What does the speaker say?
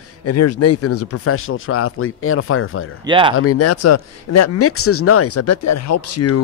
And here's Nathan as a professional triathlete and a firefighter. Yeah. I mean, and that mix is nice. I bet that helps you.